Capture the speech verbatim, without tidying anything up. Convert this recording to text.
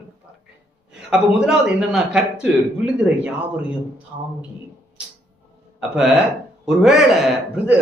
பாருங்க. அப்ப முதலாவது என்னன்னா, கர்த்தர் விழுகிற யாவரையும் தாங்கி. அப்ப ஒருவேளை பிரதர்.